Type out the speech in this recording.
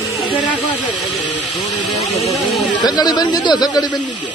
સકડી બંધ કીધો, સકડી બંધ કીધો.